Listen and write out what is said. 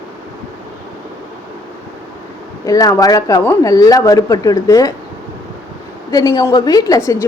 எல்லாம் வாழைக்காவும் நல்லா வறுப்பட்டுடுது. இதை நீங்கள் உங்கள் வீட்டில் செஞ்சு.